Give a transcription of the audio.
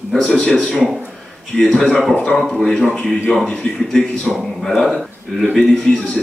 Une association qui est très importante pour les gens qui vivent en difficulté, qui sont malades. Le bénéfice de cette